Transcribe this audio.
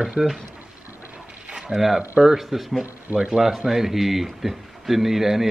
And at first, like last night, he didn't eat any.